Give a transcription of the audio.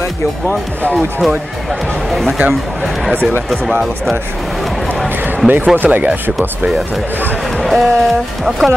Legjobban, úgyhogy nekem ezért lett ez a választás. Melyik volt a legelső cosplayetek? A.